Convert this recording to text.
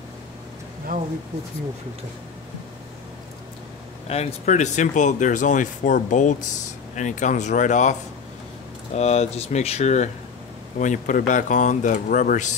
Now we put new filter. And it's pretty simple. There's only 4 bolts and it comes right off. Just make sure when you put it back on, the rubber